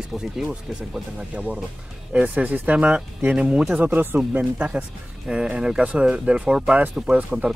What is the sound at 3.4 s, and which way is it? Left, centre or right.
Speech, centre.